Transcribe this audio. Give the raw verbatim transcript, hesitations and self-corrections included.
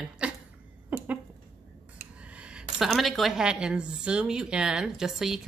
So I'm gonna go ahead and zoom you in just so you can